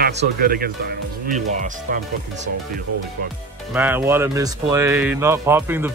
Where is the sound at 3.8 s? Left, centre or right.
Centre.